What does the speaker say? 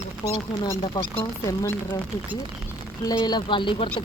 போகணும் அந்த பக்கம் செம்மண் ரோட்டுக்கு. பிள்ளைகளை பள்ளிக்கூடத்துக்கு.